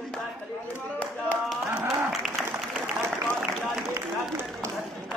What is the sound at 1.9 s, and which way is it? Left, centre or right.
Applause, centre.